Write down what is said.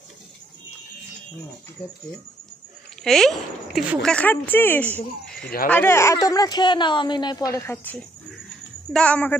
এই তুই ফুকা খাচ্ছিস? আরে তোমরা খেয়ে নাও, আমি নয় পরে খাচ্ছি। দাও আমাকে।